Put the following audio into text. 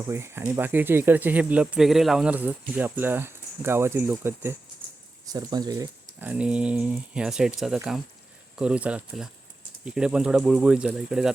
होय. आणि बाकीचे इकडचे हे बल्ब वगैरे लावणारच आहेत, जे आपल्या गावातील लोक आहेत ते सरपंच वगैरे. आणि ह्या साईडचं आता काम करूचा लागतं. इकडे पण थोडा बुळबुळीत झालं इकडे. जात.